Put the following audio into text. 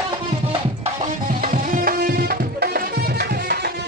(no speech)